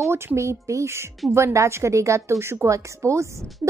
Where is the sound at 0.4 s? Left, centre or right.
Right.